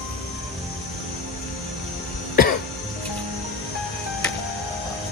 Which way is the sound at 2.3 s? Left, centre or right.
Centre.